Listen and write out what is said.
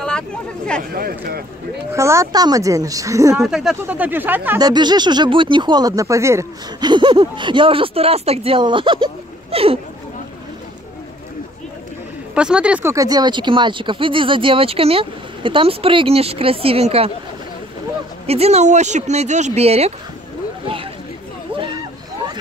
Халат может взять? Халат там оденешь. Да, тогда туда добежать надо. Добежишь, уже будет не холодно, поверь. Я уже 100 раз так делала. Посмотри, сколько девочек и мальчиков. Иди за девочками, и там спрыгнешь красивенько. Иди на ощупь, найдешь берег.